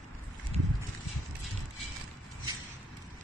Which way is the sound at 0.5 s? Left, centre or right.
Centre.